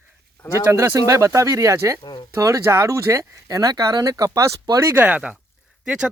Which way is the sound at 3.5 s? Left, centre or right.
Right.